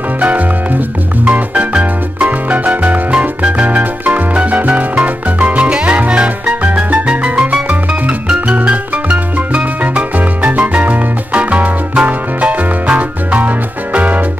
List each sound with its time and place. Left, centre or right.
0.2 s music: right
5.6 s salsa music: right
6.6 s music: right